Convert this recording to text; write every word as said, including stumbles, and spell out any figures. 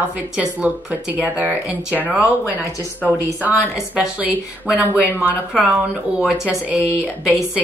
Outfit just look put together in general when I just throw these on, especially when I'm wearing monochrome or just a basic.